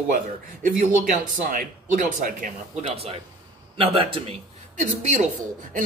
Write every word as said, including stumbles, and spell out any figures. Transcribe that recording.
Weather. If you look outside, look outside, camera, look outside. Now back to me. It's beautiful, and